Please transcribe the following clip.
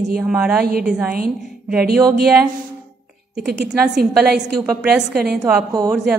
जी हमारा ये design ready हो गया है। देखिए कितना सिंपल है, इसके ऊपर प्रेस करें तो आपको और ज़्यादा।